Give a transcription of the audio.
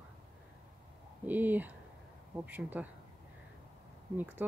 И, в общем-то, никто